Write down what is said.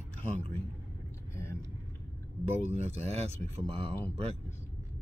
Hungry and bold enough to ask me for my own breakfast.